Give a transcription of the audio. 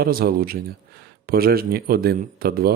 Розгалудження: пожежні 1 та 2.